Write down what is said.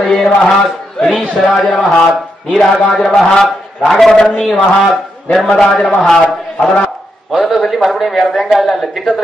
நமஹ, கிரீஸ்வராய நமஹ, நீராகாய நமஹ, ராகவதன்னி நமஹ, நிர்மதாய நமஹ. அதனால் முதல்ல சொல்லி மறுபடியும் வேற தேங்காய் இல்ல திட்டத்துல.